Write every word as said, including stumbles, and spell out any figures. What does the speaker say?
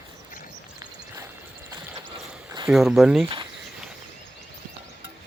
Pure Banni.